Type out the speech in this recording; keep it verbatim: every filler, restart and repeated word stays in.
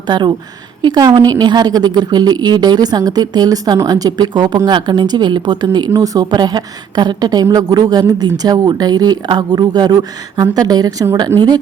ఇక ఆమెని నిహారిక దగ్గరికి వెళ్ళి ఈ డైరీ సంగతి తేలుస్తాను అని చెప్పి కోపంగా అక్కడి నుంచి వెళ్ళిపోతుంది. నువ్వు సూపర్, కరెక్ట్ టైంలో గురువు గారిని దించావు. డైరీ ఆ గురువు గారు అంత డైరెక్షన్ కూడా నీదే.